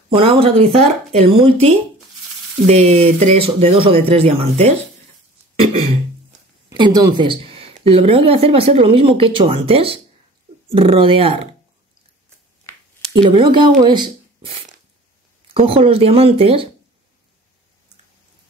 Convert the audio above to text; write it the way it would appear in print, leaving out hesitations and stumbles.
Bueno, vamos a utilizar el multi de 2 o de 3 diamantes. Entonces, lo primero que voy a hacer va a ser lo mismo que he hecho antes, rodear. Y lo primero que hago es, cojo los diamantes.